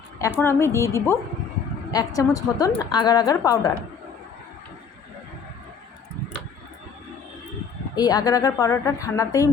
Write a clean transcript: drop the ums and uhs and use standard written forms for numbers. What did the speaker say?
এখন আমি দিয়ে দিব 1 চামচ মতন agar agar powder. এই আগার আগার পাউডারটা ঠান্ডাতেই।